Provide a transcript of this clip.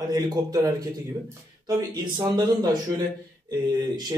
Hani helikopter hareketi gibi. Tabii insanların da şöyle şey.